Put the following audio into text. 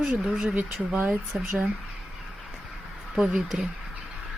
Дуже-дуже відчувається вже в повітрі.